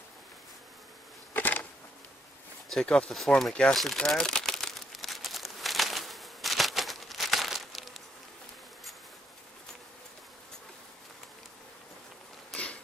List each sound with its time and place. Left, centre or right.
1.3 s bee: left
2.7 s speech: centre
3.7 s crumpling: centre
12.5 s a sound: centre